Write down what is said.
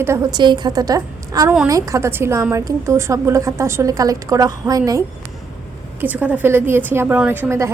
এটা হচ্ছে এই খাতাটা। আরও অনেক খাতা ছিল আমার, কিন্তু সবগুলো খাতা আসলে কালেক্ট করা হয় নাই। কিছু খাতা ফেলে দিয়েছি। আবার অনেক সময় দেখা